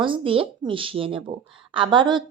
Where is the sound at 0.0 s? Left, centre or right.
Right.